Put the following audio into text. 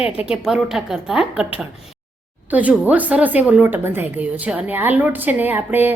એટલે કે પરોઠા કરતાં કઠણ. તો જુઓ, સરસ એવો લોટ બંધાઈ ગયો છે અને આ લોટ છે ને આપણે